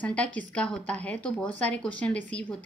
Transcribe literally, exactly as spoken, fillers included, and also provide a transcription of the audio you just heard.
Placenta किसका होता है, तो बहुत सारे क्वेश्चन रिसीव होते।